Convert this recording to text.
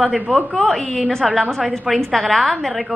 Hace poco y nos hablamos a veces por Instagram, me